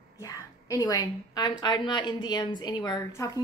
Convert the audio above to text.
Yeah. Anyway, I'm not in DMs anywhere talking.